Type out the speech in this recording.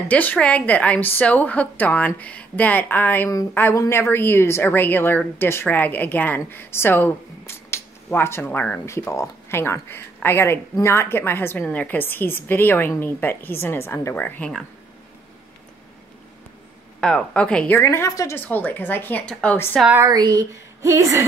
Dishrag that I'm so hooked on that I will never use a regular dish rag again. So watch and learn, people. Hang on. I gotta not get my husband in there because he's videoing me, but he's in his underwear. Hang on. Oh, okay. You're gonna have to just hold it because I can't. Oh, sorry. He's.